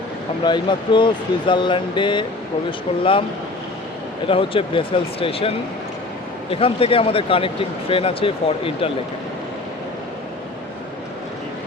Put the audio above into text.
আমরা এইমাত্র সুইজারল্যান্ডে প্রবেশ করলাম। এটা হচ্ছে বেসেল স্টেশন। এখান থেকে আমাদের কানেক্টিং ট্রেন আছে ফর ইন্টারলেকেন।